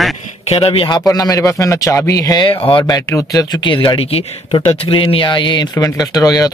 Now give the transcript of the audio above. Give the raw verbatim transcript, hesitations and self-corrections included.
खैर अभी यहाँ पर ना मेरे पास में ना चाबी है और बैटरी उतर चुकी है इस गाड़ी की, तो टच स्क्रीन या ये इंस्ट्रूमेंट क्लस्टर वगैरह।